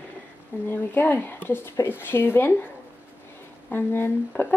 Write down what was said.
And there we go, just to put his tube in and then put